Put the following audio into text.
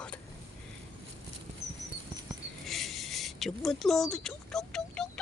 Çok mutlu oldu. Çok çok çok çok.